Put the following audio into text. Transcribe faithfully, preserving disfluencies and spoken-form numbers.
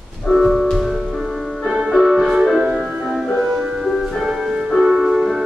(no speech)